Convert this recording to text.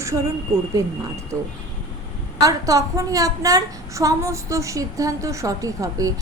অনুসরণ করবেন মাত্র, আর তখনই আপনার সমস্ত সিদ্ধান্ত সঠিক হবে।